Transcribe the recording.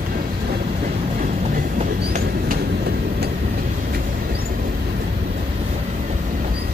(no speech)